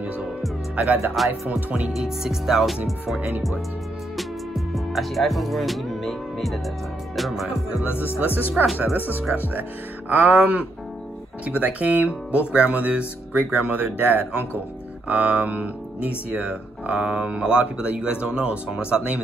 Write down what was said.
Years old. I got the iPhone 28 6000 before anybody. Actually, iPhones weren't even made at that time. Never mind. Let's just scratch that. Let's just scratch that. People that came, both grandmothers, great grandmother, dad, uncle, Nicia, a lot of people that you guys don't know, so I'm gonna stop naming.